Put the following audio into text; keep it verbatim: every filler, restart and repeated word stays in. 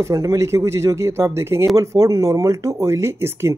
Front में लिखी हुई चीज़ों की तो आप देखेंगे for normal to oily skin।